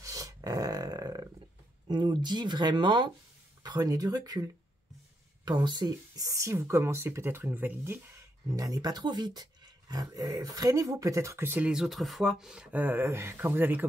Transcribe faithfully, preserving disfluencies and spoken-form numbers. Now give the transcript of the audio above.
euh, nous dit vraiment, prenez du recul. Pensez, si vous commencez peut-être une nouvelle idylle, n'allez pas trop vite. Euh, freinez-vous, peut-être que c'est les autres fois, euh, quand vous avez commencé.